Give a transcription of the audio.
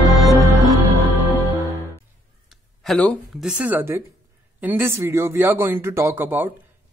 Hello, this is Adhip. In this video, we are going to talk about